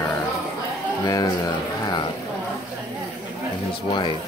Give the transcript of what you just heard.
Man in the hat and his wife.